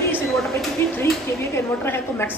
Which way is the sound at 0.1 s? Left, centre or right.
Centre.